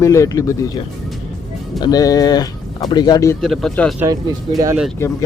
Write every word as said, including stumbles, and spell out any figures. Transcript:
મિલે એટલી બધી છે. અને આપણી ગાડી અત્યારે પચાસ સાઠની સ્પીડે હાલે છે, કેમ કે.